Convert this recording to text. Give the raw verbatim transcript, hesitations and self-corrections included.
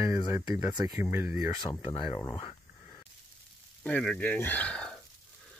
Is I think that's like humidity or something. I don't know. Later, gang.